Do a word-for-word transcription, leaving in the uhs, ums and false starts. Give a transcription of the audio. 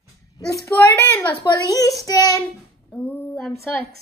Let's pour it in. Let's pour the yeast in. Ooh, I'm so excited.